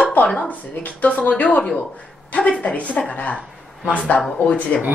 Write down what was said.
やっぱあれなんですよね、きっとその料理を食べてたりしてたから、マスターもお家でも。